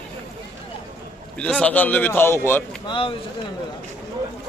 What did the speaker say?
Bir de sakallı bir tavuk var. Mavisi 40 lira.